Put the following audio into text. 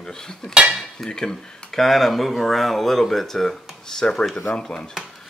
You can kind of move them around a little bit to separate the dumplings.